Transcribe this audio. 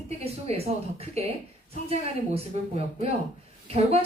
생태계 속에서 더 크게 성장하는 모습을 보였고요. 결과.